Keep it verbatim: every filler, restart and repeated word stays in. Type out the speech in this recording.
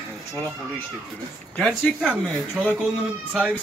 Çolakoğlu işletiyoruz. Gerçekten mi? Çolakoğlu'nun sahibi.